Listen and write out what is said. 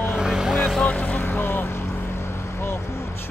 우리 통해서 조금 더 후추.